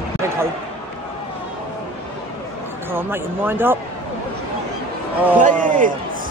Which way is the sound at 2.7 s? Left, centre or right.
Centre.